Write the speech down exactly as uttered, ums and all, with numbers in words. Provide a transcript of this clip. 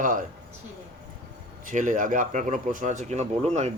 হয়? ছেলে। ছেলে। আগে আপনার কোনো প্রশ্ন আছে কিনা বলুন, আমি।